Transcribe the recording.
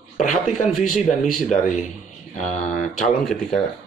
Perhatikan visi dan misi dari calon ketika.